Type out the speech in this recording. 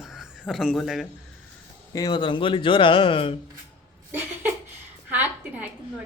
ರಂಗೋಲಿಯಾಗ. ಏ, ಇವತ್ತು ರಂಗೋಲಿ ಜೋರಾ? ಹಾಕ್ತೀನಿ, ಹಾಕ್ತೀನಿ ನೋಡಿ.